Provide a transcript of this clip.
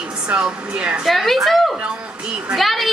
So yeah. Yeah, me too. I don't eat. Like, gotta